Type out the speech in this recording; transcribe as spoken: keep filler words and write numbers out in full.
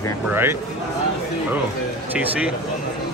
Right? Oh, T C.